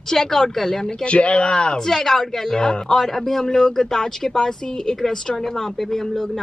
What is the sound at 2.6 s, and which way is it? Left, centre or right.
Speech, left.